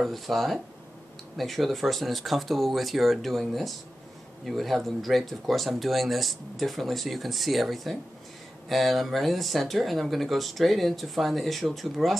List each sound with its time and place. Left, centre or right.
0.0 s speech: centre